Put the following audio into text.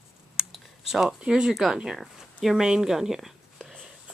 So here's your gun here, your main gun here.